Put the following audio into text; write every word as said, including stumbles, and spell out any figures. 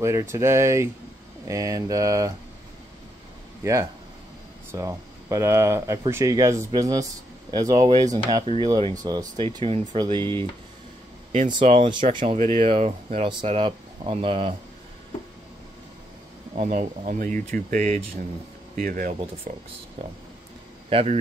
Later today, and uh, yeah, so, but uh, I appreciate you guys' business as always, and happy reloading. So stay tuned for the install instructional video that I'll set up on the on the on the YouTube page and be available to folks. So happy.